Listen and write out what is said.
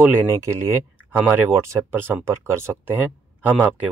को लेने के लिए हमारे व्हाट्सएप पर संपर्क कर सकते हैं। हम आपके।